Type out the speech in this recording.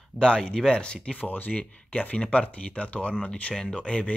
dai diversi tifosi che a fine partita tornano dicendo: